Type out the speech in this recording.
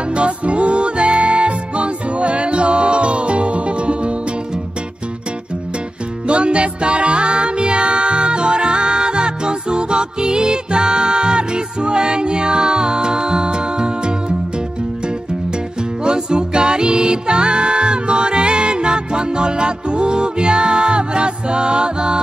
Su desconsuelo. ¿Dónde estará mi adorada con su boquita risueña? Con su carita morena cuando la tuve abrazada.